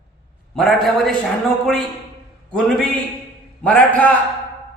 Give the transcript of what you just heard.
मराठ्यामध्ये 96 Kuli, Kunbi, Maratha.